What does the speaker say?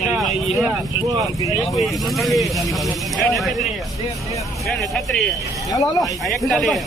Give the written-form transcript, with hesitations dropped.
2 31, 2 36, 41.